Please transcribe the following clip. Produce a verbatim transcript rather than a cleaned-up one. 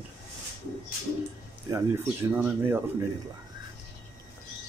يعني اللي يفوت هنا ما يعرف منين يطلع.